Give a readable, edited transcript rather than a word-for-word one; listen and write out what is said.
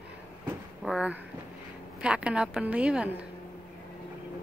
We're packing up and leaving.